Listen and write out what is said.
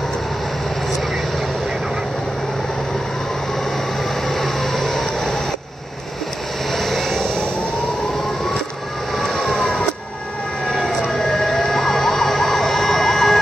(no speech)